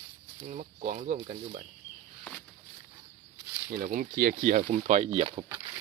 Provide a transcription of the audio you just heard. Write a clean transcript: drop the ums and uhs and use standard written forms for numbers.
มันมากองร่วมกันอยู่บัด นี่แหละผมเคลียร์ผมถอยเหยียบครับ